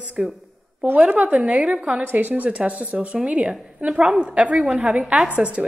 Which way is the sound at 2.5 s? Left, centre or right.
Right.